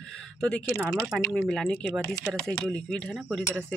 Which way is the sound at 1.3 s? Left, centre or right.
Centre.